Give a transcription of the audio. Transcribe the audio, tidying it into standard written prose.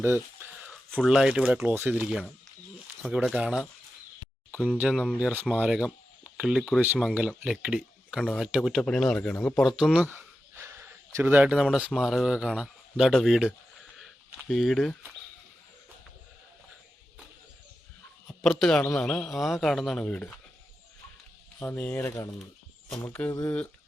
ഫുള്ളായിട്ട് ഇവിടെ ക്ലോസ് ചെയ്തിരിക്കുകയാണ്. നമുക്കിവിടെ കാണാം കുഞ്ചൻ നമ്പ്യാർ സ്മാരകം, കിള്ളിക്കുറിശ്ശി മംഗലം, ലക്കിടി. കണ്ടോ, അറ്റകുറ്റപ്പണികൾ നടക്കുകയാണ്. നമുക്ക് പുറത്തുനിന്ന് ചെറുതായിട്ട് നമ്മുടെ സ്മാരകമൊക്കെ കാണാം. ഇതാട്ടോ വീട്. അപ്പുറത്ത് കാണുന്നതാണ്, ആ കാണുന്നതാണ് വീട്, ആ നേരെ കാണുന്നത്. നമുക്കിത്.